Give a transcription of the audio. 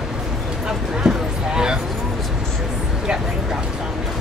How pretty is that? Yeah. We got raindrops on.